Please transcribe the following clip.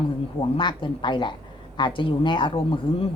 หึงหวงมากเกินไปแหละ อาจจะอยู่ในอารมณ์หึง